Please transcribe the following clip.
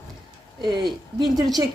Bildirecek.